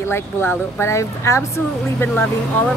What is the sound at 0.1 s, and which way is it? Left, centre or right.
A woman's voice, left.